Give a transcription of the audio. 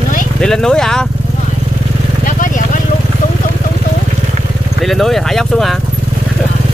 Đi lên núi hả? Đi lên núi rồi thả dốc xuống hả?